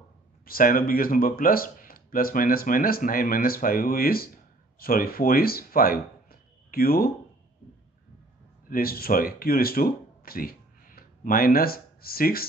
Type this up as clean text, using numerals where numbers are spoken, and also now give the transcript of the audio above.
Sign of biggest number plus, plus minus minus, 9 minus 5 is, sorry, 4 is 5, q raised, sorry, q raised to 3 minus 6.